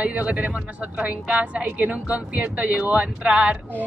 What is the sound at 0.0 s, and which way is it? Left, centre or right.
A woman's voice, right.